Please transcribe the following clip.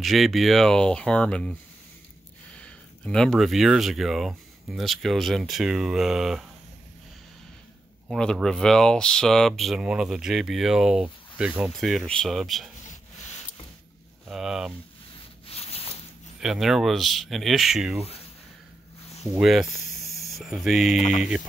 JBL Harman a number of years ago, and this goes into one of the Reavell subs and one of the JBL big home theater subs. And there was an issue with the